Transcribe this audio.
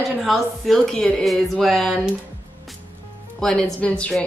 Imagine how silky it is when it's been straightened.